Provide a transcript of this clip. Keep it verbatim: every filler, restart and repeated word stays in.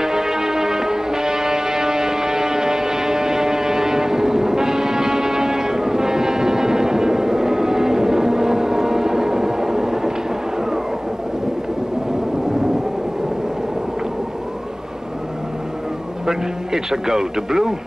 But it's a gold doubloon.